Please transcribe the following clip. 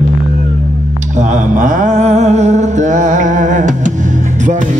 אמרת דברים.